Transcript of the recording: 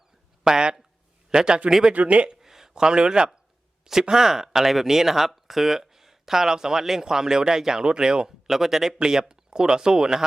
8 แล้วจากจุดนี้ไปจุดนี้ความเร็วระดับ 15 อะไรแบบนี้นะครับ คือถ้าเราสามารถเร่งความเร็วได้อย่างรวดเร็ว เราก็จะได้เปรียบคู่ต่อสู้นะครับ